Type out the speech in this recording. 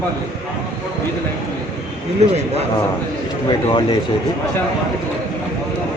Estimate వాళ్ళు వేసేది.